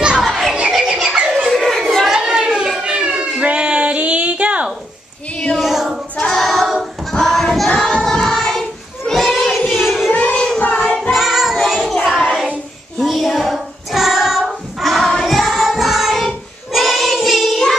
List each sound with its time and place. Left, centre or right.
0.2 s music: centre
1.0 s music: centre
1.5 s chatter: centre
2.0 s a sound: centre
5.6 s child singing: centre
6.1 s singing: centre
6.4 s choir: centre
7.8 s child singing: centre
10.3 s child singing: centre
10.6 s child singing: left
11.0 s singing: centre
12.2 s child singing: centre
16.7 s singing: centre